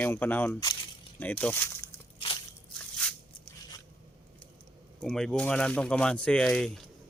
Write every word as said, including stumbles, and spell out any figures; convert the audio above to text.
Ngayong panahon na ito. Kung may bunga lang tong kamansi ay.